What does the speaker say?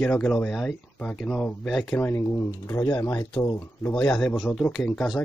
Quiero que lo veáis, para que no veáis que no hay ningún rollo. Además, esto lo podéis hacer vosotros, que en casa.